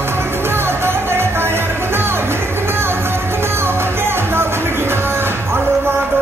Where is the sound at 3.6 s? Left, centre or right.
Right.